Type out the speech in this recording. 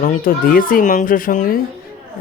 রং তো দিয়েছি মাংসের সঙ্গে।